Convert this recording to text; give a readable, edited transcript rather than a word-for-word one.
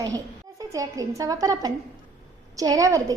आहे. तसेच या क्रीमचा वापर आपण चेहऱ्यावर.